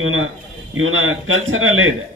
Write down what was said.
ಇವನ ಕಲ್ಚರಲ್ಲೇ ಇದೆ.